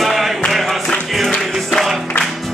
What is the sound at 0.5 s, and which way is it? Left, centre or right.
Music, centre.